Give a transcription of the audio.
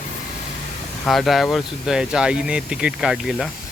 हा ड्रायव्हरसुद्धा, याच्या आईने तिकीट काढलेलं.